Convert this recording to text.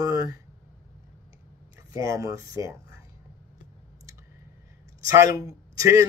Former. Title 10.